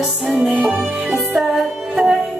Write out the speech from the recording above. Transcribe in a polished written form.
Listening, it's that thing.